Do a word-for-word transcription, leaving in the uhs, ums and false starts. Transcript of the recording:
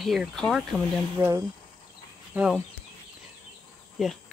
Hear a car coming down the road. Oh, yeah.